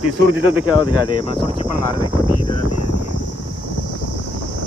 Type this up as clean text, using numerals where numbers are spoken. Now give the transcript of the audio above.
सूरज तो दिखा दे, मैं सूरज छिपण मार देखो।